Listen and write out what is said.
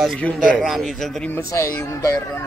Un terra, mi se sei un terra.